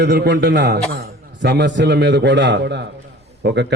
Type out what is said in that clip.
ఎదుర్కొంటున్న సమస్యల మీద కూడా ఒక.